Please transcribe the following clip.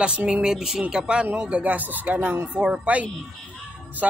Plus may medicine ka pa, no? Gagastos ka ng 4-5 sa